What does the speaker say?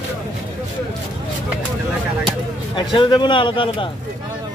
একসাথে দেবো না আলাদা আলাদা?